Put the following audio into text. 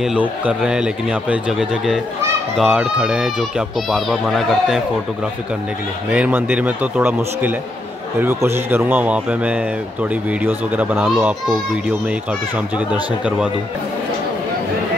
लोग कर रहे हैं, लेकिन यहाँ पे जगह जगह गार्ड खड़े हैं जो कि आपको बार बार मना करते हैं फ़ोटोग्राफी करने के लिए। मेन मंदिर में तो थोड़ा मुश्किल है, फिर भी कोशिश करूँगा वहाँ पे मैं थोड़ी वीडियोस वगैरह बना लूँ, आपको वीडियो में ही खाटू श्याम जी के दर्शन करवा दूँ।